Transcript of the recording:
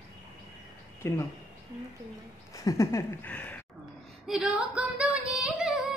Kinmang. Kinmang.